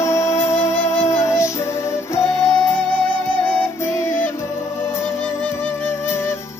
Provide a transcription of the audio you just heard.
Naše premilo.